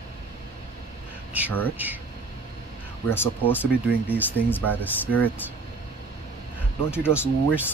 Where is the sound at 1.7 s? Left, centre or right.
Centre.